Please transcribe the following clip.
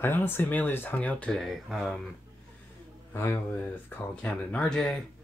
I honestly mainly just hung out today. I hung out with Colin, Camden, and RJ.